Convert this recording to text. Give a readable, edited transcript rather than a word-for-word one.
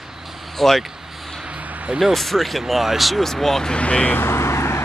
Like no freaking lie, she was walking me.